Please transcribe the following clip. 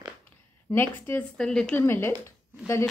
Next is the little millet. The